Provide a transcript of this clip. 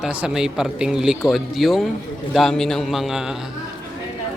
Sa may parteng likod, yung dami ng mga.